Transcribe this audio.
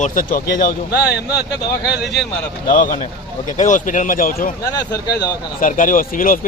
બોરસદ ચોકીએ જાઓ છો? ના, એમના અત્યારે દવાખાને લઈ જઈએ ને મારા ભાઈ. દવાખાને, ઓકે. કઈ હોસ્પિટલમાં જાઓ છો? ના, સરકારી દવાખાના. સરકારી સિવિલ હોસ્પિટલ.